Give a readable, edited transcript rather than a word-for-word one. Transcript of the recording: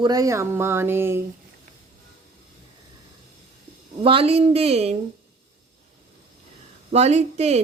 உரை அம்மானே. வலித்தேன்.